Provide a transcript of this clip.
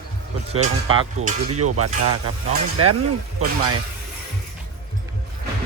คนสวยของปากูสุริโยบาทาครับ น้องแดนคนใหม่